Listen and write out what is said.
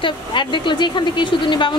Add দেখলে যে এখান থেকে শুধু নিবে এমন।